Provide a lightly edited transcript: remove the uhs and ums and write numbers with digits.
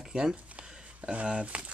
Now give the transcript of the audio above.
Again.